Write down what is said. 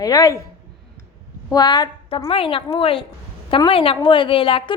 ไอ้ไร ว่าทำไมนักมวยเวลาขึ้น